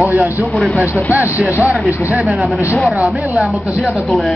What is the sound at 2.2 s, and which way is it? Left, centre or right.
Speech, centre.